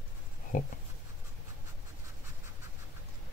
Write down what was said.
ほ。